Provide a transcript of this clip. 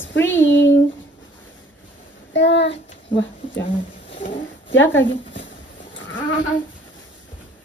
Spring. Ngwa, put your hand. Tie aka gị.